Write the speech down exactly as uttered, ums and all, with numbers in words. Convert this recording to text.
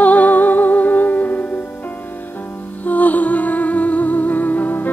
Oh.